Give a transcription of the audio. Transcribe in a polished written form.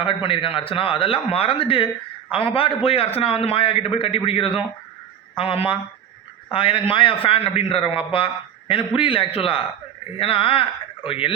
Hurt பண்ணியிருக்காங்க அர்ச்சனா. அதெல்லாம் மறந்துட்டு அவங்க பாட்டு போய் அர்ச்சனா வந்து மாயா கிட்ட போய் கட்டி பிடிக்கிறதும், அவங்க அம்மா எனக்கு மாயா ஃபேன் அப்படின்றார் அவங்க அப்பா. எனக்கு புரியல ஆக்சுவலாக. ஏன்னா.